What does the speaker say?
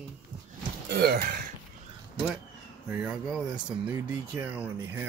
Ugh. But there y'all go. That's some new decal. I don't really have.